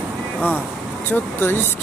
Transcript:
ああ、ちょっと意識。